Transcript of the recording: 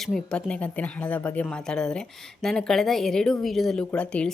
20ನೇ ಕಂತಿನ ಹಣದ ಬಗ್ಗೆ ಮಾತಾಡಿದ್ರೆ, ನಾನು ಕಳೆದ ಎರಡು ವೀಡಿಯೋದಲ್ಲೂ ಕೂಡ.